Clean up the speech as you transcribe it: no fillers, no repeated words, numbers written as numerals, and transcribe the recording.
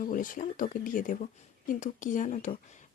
বলেছিলাম তোকে দিয়ে দেবো, কিন্তু কি জানো তো।